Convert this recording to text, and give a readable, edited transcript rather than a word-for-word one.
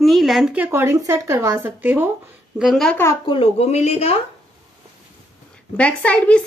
अपनी लेंथ के according set करवा सकते हो। गंगा का आपको लोगो मिलेगा। बैक साइड भी।